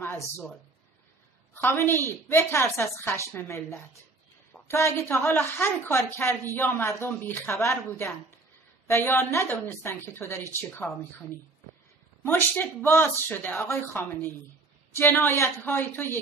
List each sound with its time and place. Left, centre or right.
1.5 s a woman's voice: left
13.7 s a woman's voice: left